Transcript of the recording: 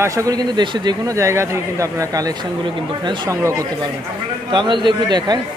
আশা করি কিন্তু দেশের যে কোনো জায়গা থেকে কিন্তু আপনারা কালেকশনগুলো কিন্তু ফ্রেন্ডস সংগ্রহ করতে পারবেন। তো আমরা যদি একটু দেখাই।